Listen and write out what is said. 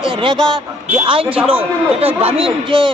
রেগা যে আইন ছিল, যেটা গ্রামীণ যে